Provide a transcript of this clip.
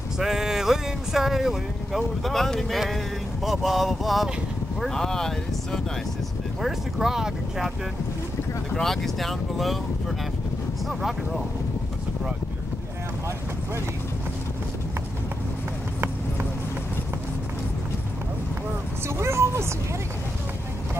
Sailing, sailing over the bounding main. Blah, blah, blah, blah. Ah, it is so nice, isn't it? Where's the grog, Captain? The grog is down below for afterwards. Oh, rock and roll. What's the grog here? Yeah, I'm ready. So we're almost heading.